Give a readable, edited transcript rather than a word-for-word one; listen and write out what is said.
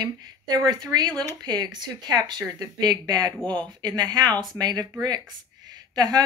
There were three little pigs who captured the big bad wolf in the house made of bricks. The